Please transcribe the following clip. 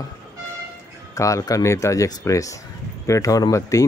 कालका Netaji express, platform number 3।